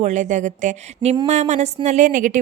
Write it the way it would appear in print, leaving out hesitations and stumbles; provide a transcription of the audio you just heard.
ಒಳ್ಳೆಯದಾಗುತ್ತೆ. ನಿಮ್ಮ ಮನಸ್ಸಿನಲ್ಲೇ ನೆಗೆಟಿವ್.